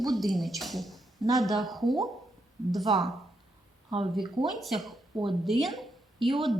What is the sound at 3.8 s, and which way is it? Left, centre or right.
Speech, centre.